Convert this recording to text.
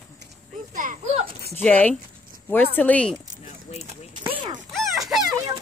Who's that? Jay, where's Talib? No, wait, wait.